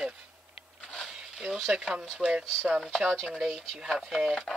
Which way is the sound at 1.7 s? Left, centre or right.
Centre.